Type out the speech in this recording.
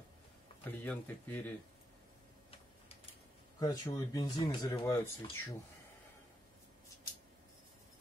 Клиенты перекачивают бензин и заливают свечу.